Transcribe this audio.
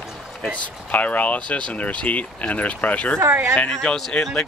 It's pyrolysis, and there's heat, and there's pressure. Sorry, and it goes.